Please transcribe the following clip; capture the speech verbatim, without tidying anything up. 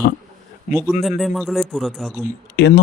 മുകുന്ദന്റെ മകളെ പുറത്താക്കും എന്ന്.